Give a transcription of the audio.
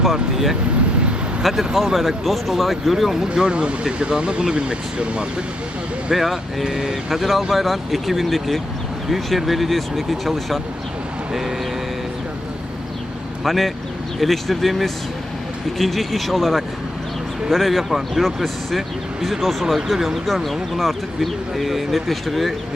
Parti'ye Kadir Albayrak dost olarak görüyor mu, görmüyor mu Tekirdağ'da, bunu bilmek istiyorum artık. Veya Kadir Albayrak'ın ekibindeki, Büyükşehir Belediyesi'ndeki çalışan hani eleştirdiğimiz ikinci iş olarak görev yapan bürokrasisi bizi dost olarak görüyor mu, görmüyor mu, bunu artık bir netleştirelim.